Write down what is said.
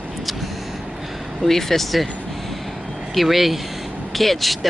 We fist to get ready to catch the